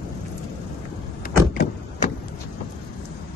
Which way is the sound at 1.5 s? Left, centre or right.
Left.